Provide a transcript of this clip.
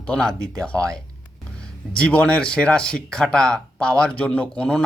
দিতে হয়। জীবনের সেরা শিক্ষাটা পাওয়ার জন্য কোনো।